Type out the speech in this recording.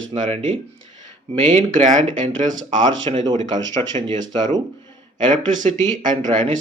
చేస్తున్నారండి. Main grand entrance arch అనేది ఒకటి కన్స్ట్రక్షన్ చేస్తారు. Electricity and drainage.